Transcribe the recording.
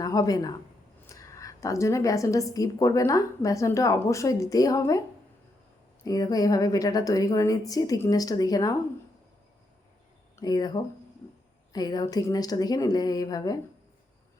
হবে না। তার জন্য বেসনটা স্কিপ করবে না, বেসনটা অবশ্যই দিতেই হবে। এই দেখো, এইভাবে বেটারটা তৈরি করে নিচ্ছি। থিকনেসটা দেখে নাও। এই দেখো, এই দেখো, থিকনেসটা দেখে নিলে এইভাবে।